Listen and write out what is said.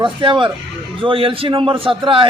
रस्त्यावर जो LC number 17 आहे.